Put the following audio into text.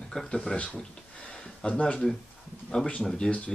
Как это происходит? Однажды, обычно в детстве,